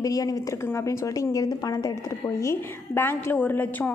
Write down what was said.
பிரியாணி விற்றுருக்குங்க அப்படின்னு சொல்லிட்டு இங்கேருந்து பணத்தை எடுத்துகிட்டு போய் பேங்க்கில் 1 லட்சம்.